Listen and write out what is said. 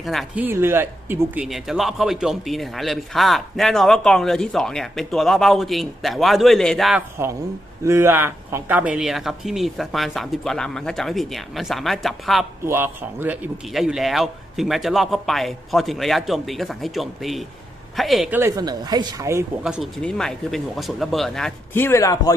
ขณะที่เรืออิบุกิเนี่ยจะลอบเข้าไปโจมตีในฐานะเรือพิฆาตแน่นอนว่ากองเรือที่2เนี่ยเป็นตัวล่อเป้าก็จริง แต่ว่าด้วยเรดาร์ของเรือของกาเมเลียนะครับที่มีประมาณ 30 กว่าลำมันถ้าจำไม่ผิดเนี่ยมันสามารถจับภาพตัวของเรืออิบุกิได้อยู่แล้ว ถึงแม้จะลอบเข้าไป พอถึงระยะโจมตีก็สั่งให้โจมตี พระเอกก็เลยเสนอให้ใช้หัวกระสุนชนิดใหม่คือเป็นหัวกระสุนระเบิดนะที่เวลาพอ